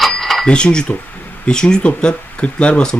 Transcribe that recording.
Beşinci top. Beşinci topta 40'lar basamağı.